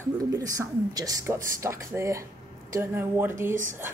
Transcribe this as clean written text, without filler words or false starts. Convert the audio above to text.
A little bit of something just got stuck there. Don't know what it is.